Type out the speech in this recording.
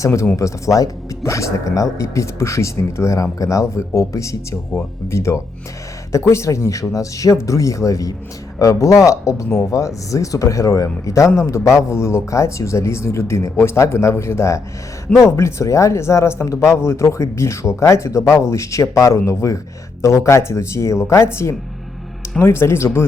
Саме тому постав лайк, підпишись на канал і підпишись на мій телеграм-канал в описі цього відео. Так ось, раніше у нас ще в другій главі була обнова з супергероями, і там нам додали локацію залізної людини. Ось так вона виглядає. Ну а в Blitz Royale зараз нам додали трохи більшу локацію, додали ще пару нових локацій до цієї локації. Ну і взагалі зробили.